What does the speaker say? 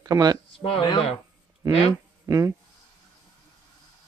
Come on. Smile now. Now? Mm.